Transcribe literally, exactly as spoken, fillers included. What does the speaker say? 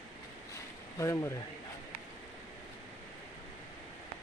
हय मरे.